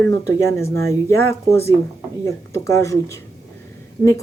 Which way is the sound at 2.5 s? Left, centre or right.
Centre.